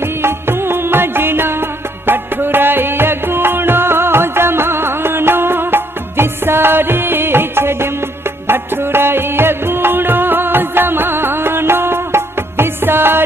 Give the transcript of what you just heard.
تون مجنا. بٺورائي اڳوڻو زمانو وساري ڇڏيم، بٺورائي اڳوڻو زمانو وساري.